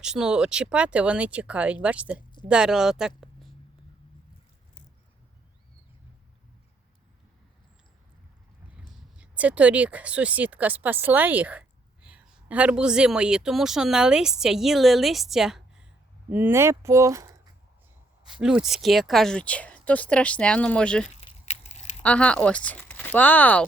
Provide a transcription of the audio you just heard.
Почну чіпати, вони тікають, бачите? Вдарила отак. Це торік сусідка спасла їх, гарбузи мої, тому що на листя їли листя не по-людськи, як кажуть. То страшне, ну може. Ага, ось. Вау!